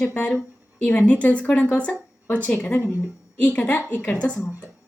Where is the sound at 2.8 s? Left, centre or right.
Left.